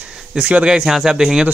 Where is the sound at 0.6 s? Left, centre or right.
Centre.